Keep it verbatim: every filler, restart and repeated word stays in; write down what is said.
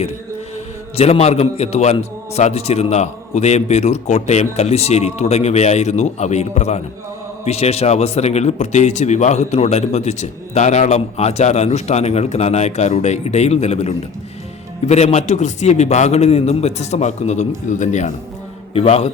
ജലമാർഗം എത്തുവാൻ സാധിച്ചിരുന്ന ഉദയംപേരൂർ, കോട്ടയം, കല്ലിശ്ശേരി തുടങ്ങിയവയായിരുന്നു അവയിൽ പ്രധാനം. വിശേഷ അവസരങ്ങളിൽ, പ്രത്യേകിച്ച് വിവാഹത്തിനോടനുബന്ധിച്ച് ധാരാളം ആചാരാനുഷ്ഠാനങ്ങൾ ക്നാനായക്കാരുടെ ഇടയിൽ നിലവിലുണ്ട്. ഇവരെ മറ്റു ക്രിസ്തീയ വിഭാഗങ്ങളിൽ നിന്നും വ്യത്യസ്തമാക്കുന്നതും ഇതുതന്നെയാണ്. വിവാഹ.